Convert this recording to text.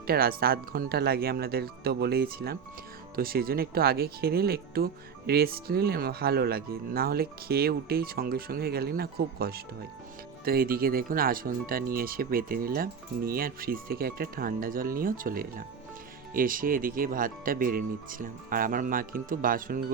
রাস্তা, আধ ঘন্টা লাগে, আপনাদের তো বলেইছিলাম। তো সেই জন্য একটু আগে খেয়ে নিলে, একটু রেস্ট নিলে ভালো লাগে, না হলে খেয়ে উঠেই সঙ্গে সঙ্গে গেলে না খুব কষ্ট হয়। তো এদিকে দেখুন আসনটা নিয়ে এসে পেতে নিলাম, নিয়ে আর ফ্রিজ থেকে একটা ঠান্ডা জল নিয়েও চলে এলাম। এসে এদিকে ভাতটা বেড়ে নিচ্ছিলাম। আর আমার মা কিন্তু বাসনগুলো